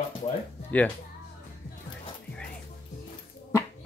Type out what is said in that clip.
What? Yeah. You ready?